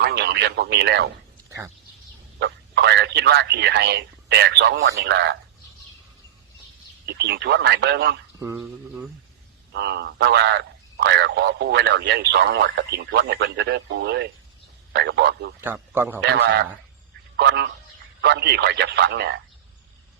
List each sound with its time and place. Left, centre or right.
0.0 s speech: right
1.5 s a sound: centre
2.4 s speech: right
7.0 s speech: right
8.4 s speech: centre
9.7 s speech: right
15.6 s speech: centre
16.3 s a man's voice: right